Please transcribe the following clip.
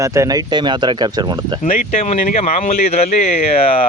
ಮತ್ತೆ night time ಯಾವ ಥರ ಕ್ಯಾಪ್ಚರ್ ಮಾಡುತ್ತೆ? ನೈಟ್ ಟೈಮ್ ನಿನಗೆ ಮಾಮೂಲಿ ಇದರಲ್ಲಿ.